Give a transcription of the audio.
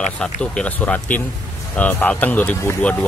Salah satu Piala Soeratin Kalteng 2022.